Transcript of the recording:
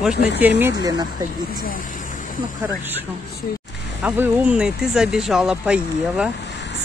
Можно теперь медленно ходить. Да. Ну хорошо. А вы умные, ты забежала, поела.